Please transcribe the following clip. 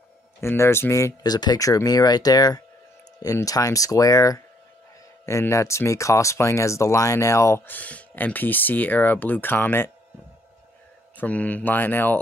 And there's me. There's a picture of me right there in Times Square. And that's me cosplaying as the Lionel MPC era Blue Comet from Lionel.